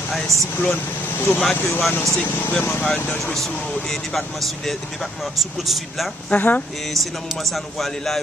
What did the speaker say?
Siklòn Thomas ke yo anonse ki vrèman parèt danjere sou depatman sid, depatman sou kot sid la. E se nan moman sa nou prale la.